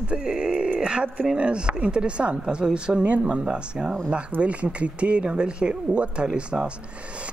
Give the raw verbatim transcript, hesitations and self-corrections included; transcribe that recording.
Hat drin ist interessant. Also wieso nennt man das? Ja? Nach welchen Kriterien, welche Urteil ist das?